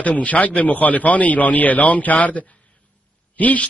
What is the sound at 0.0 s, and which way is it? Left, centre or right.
A man's voice, left.